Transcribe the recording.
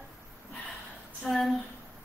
10.